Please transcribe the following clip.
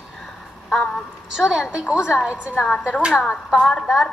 Šodien tiku uzaicināta runāt par darba.